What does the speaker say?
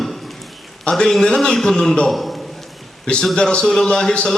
അതിൽ നിലനിൽക്കുന്നുണ്ടോ? വിശുദ്ധ റസൂലുള്ളാഹി.